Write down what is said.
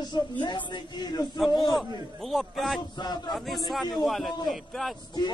Щоб не в неділю Та було, сьогодні, було 5, вони самі валять 5.